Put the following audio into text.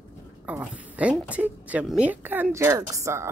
Authentic Jamaican jerk sauce.